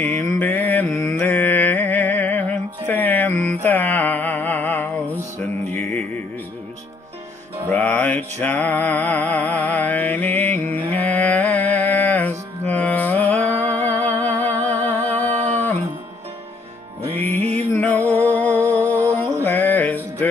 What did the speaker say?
Been there 10,000 years, bright shining as the sun. We've no less.